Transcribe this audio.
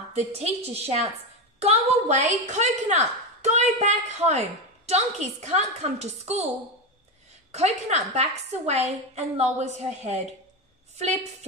The teacher shouts, "Go away, Coconut! Go back home! Donkeys can't come to school." Coconut backs away and lowers her head. Flip,